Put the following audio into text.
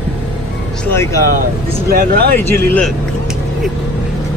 It's like Disneyland ride, Julie, look.